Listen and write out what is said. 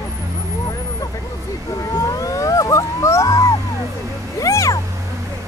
Bueno, el efecto sí, pero yo Yeah!